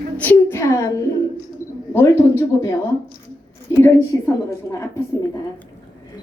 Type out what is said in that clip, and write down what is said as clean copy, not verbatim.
칭찬 뭘 돈 주고 배워? 이런 시선으로 정말 아팠습니다.